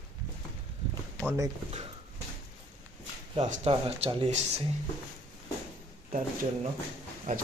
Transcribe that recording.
অনেক রাস্তা চালিয়ে এসেছি, তার জন্য। আজ।